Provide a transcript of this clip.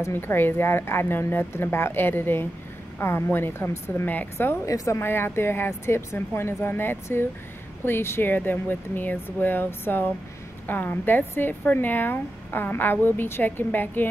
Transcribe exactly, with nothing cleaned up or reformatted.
Me crazy. I, I know nothing about editing um, when it comes to the Mac. So if somebody out there has tips and pointers on that too, please share them with me as well. So um, that's it for now. Um, I will be checking back in.